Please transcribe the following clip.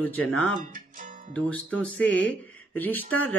जनाब, दोस्तों से रिश्ता।